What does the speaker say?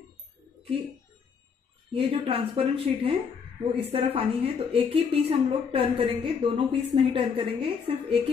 कि ये जो ट्रांसपेरेंट शीट है वो इस तरफ आनी है, तो एक ही पीस हम लोग टर्न करेंगे, दोनों पीस नहीं टर्न करेंगे, सिर्फ एक ही।